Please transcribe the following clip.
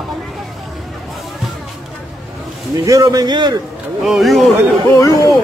Minggir, minggir. Oh, iya, oh, iya.